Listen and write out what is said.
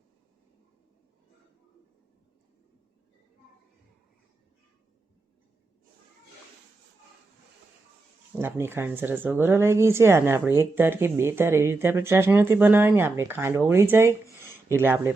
આપણી ખાંડ સરસ ઓગળવા લાગી છે અને આપણે એક તાર કે બે તાર એવી રીતે આપણે ચાસણી નથી બનાવવાની. આપણે ખાંડ ઓગળી જાય એટલે આપણે.